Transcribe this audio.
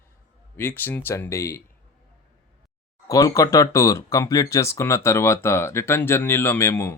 వీక్షించండి. Kolkata tour complete చేసుకున్న తర్వాత రిటర్న్ జర్నీలో మేము.